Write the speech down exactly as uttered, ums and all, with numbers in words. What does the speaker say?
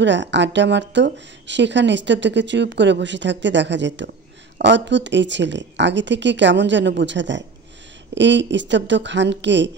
আড্ডা মারত, সেখানে স্তব্ধকে চুপ করে বসে থাকতে দেখা যেত। অদ্ভুত এই ছেলে, আগে থেকে কেমন যেন বোঝা দেয়। এই স্তব্ধ খানকে।